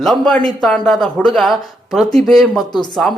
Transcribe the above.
ಲಂಬಾಣಿ ತಾಂಡಾದ ಹುಡುಗ ಪ್ರತಿಭೆ ಮತ್ತು.